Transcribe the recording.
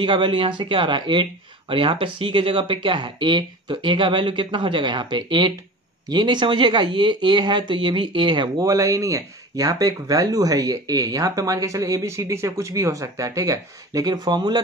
का वैल्यू यहाँ से क्या आ रहा है 8, और यहाँ पे सी के जगह पे क्या है ए, तो ए का वैल्यू कितना हो जाएगा यहाँ पे 8। ये नहीं समझिएगा ये ए है तो ये भी ए है, वो वाला ए नहीं है, यहाँ पे एक वैल्यू है ये ए। यहाँ पे मान के चले ABCD से कुछ भी हो सकता है, ठीक है, लेकिन फॉर्मूला।